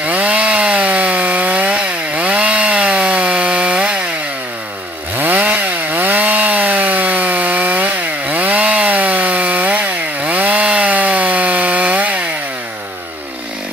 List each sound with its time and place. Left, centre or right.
0.0 s chainsaw: right
5.1 s chainsaw: right